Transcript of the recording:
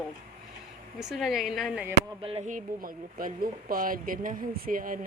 Gusto na niya inana niya mga balahibo maglupad-lupad, ganahan siya ana.